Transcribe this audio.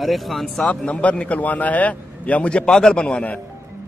अरे खान साहब, नंबर निकलवाना है या मुझे पागल बनवाना है?